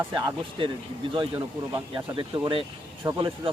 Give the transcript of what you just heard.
আগস্টের বিজয় যেন পুরো আশা ব্যক্ত করে সকলের।